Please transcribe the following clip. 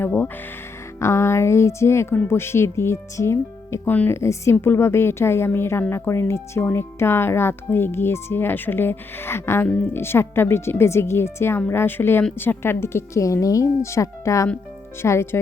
নেব। আর এই যে এখন বসিয়ে দিয়েছি। এখন সিম্পলভাবে এটাই আমি রান্না করে নিচ্ছি। অনেকটা রাত হয়ে গিয়েছে, আসলে 7টা বেজে গিয়েছে। আমরা আসলে 7টার দিকে খেয়ে নেই, 7টা 6:30।